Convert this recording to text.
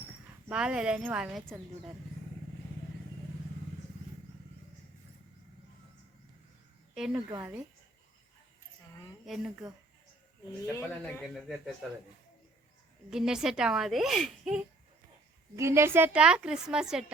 బాగాలేదని వామేస్తుంది చూడాలి. ఏనుగు అది ఏనుగు గిన్నె సెట్ అది గిన్నె సెట్టా క్రిస్మస్ చెట్టా?